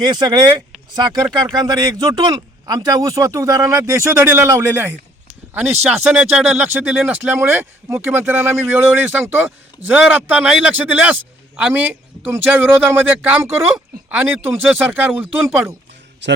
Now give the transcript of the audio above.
हे सगळे साखर कारखानदार एकजुटून आमच्या ऊस वाहतूकदारांना देशोधडीला लावलेले आहेत आणि शासन याच्याकडे लक्ष दिले नसल्यामुळे मुख्यमंत्र्यांना मी वेळोवेळी सांगतो, जर आत्ता नाही लक्ष दिल्यास आम्ही तुमच्या विरोधामध्ये काम करू आणि तुमचं सरकार उलटून पाडू.